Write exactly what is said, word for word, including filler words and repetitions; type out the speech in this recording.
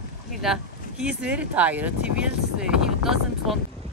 Lina, he is very tired. He will, he doesn't want.